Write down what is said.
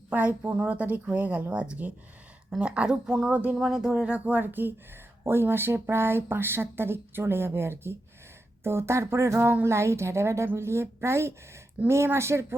প্রায় 15 তারিখ হয়ে গেল আজকে, মানে আরও 15 দিন মানে ধরে রাখো আর কি, ওই মাসে প্রায় 5-7 তারিখ চলে যাবে আর কি। তো তারপরে রং লাইট হ্যাডা ব্যাডা মিলিয়ে প্রায় মে মাসের।